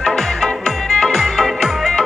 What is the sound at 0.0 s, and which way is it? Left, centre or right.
Music, centre.